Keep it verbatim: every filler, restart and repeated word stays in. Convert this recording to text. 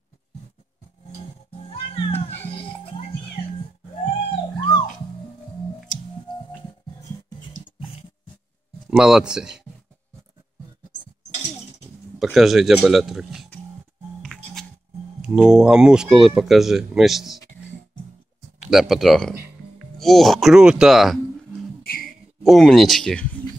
Молодцы. Покажи, где болят руки. Ну, а мускулы покажи, мышцы. Да, потрогай. Ух, круто! Умнички.